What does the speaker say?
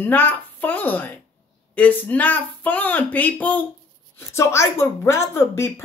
Not fun. It's not fun, people. So I would rather be